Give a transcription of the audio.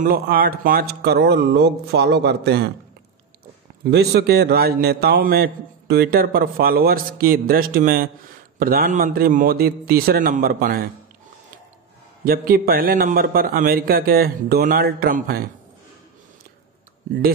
85 करोड़ लोग फॉलो करते हैं। विश्व के राजनेताओं में ट्विटर पर फॉलोअर्स की दृष्टि में प्रधानमंत्री मोदी तीसरे नंबर पर हैं, जबकि पहले नंबर पर अमेरिका के डोनाल्ड ट्रंप हैं।